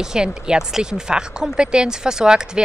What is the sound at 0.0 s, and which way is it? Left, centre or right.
Speech, centre.